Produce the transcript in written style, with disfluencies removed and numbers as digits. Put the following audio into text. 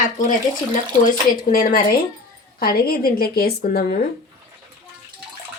ఆకుకూర అయితే చిన్న కోసి పెట్టుకున్నాను, మరి కడిగి దీంట్లోకి వేసుకుందాము.